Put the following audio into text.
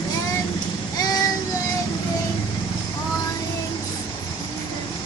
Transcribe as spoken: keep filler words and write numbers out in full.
And, and orange.